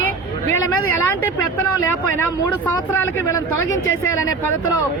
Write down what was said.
వీళ్ళ మీద ఎలాంటి పెత్తనం లేకపోయినా 3 సంవత్సరాలకి వీళ్ళని తొలగించేసేయాలనే పద్ధతిలో.